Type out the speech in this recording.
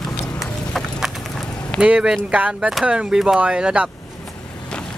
นี่เป็นการ battle B-boy ระดับ